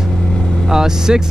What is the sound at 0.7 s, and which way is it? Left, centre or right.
Speech, centre.